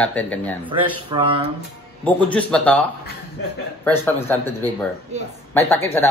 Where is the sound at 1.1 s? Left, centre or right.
Centre.